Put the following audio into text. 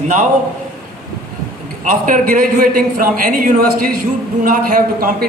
Now, after graduating from any universities, you do not have to compete.